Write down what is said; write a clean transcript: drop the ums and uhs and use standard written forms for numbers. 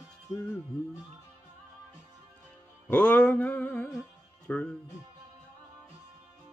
Through. All night through.